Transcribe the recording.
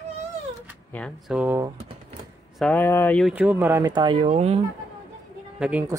Yan. So, sa YouTube, marami tayong naging